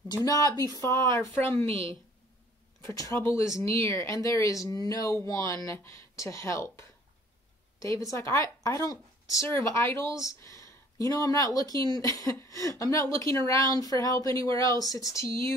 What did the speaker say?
Do not be far from me, for trouble is near, and there is no one to help. David's like, I don't serve idols. You know, I'm not looking around for help anywhere else. It's to you.